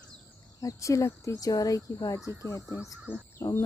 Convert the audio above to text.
अच्छी लगती, चौरई की भाजी कहते हैं इसको। और।